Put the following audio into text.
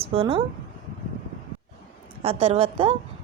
Spoon. ఆ తర్వాత